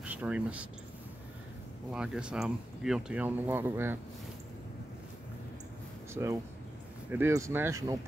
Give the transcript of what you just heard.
Extremist. Well, I guess I'm guilty on a lot of that. So it is National